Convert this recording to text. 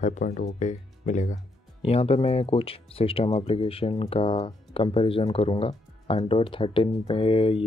5.0 पे मिलेगा। यहाँ पे मैं कुछ सिस्टम एप्लीकेशन का कंपैरिजन करूँगा। एंड्रॉयड 13 पे।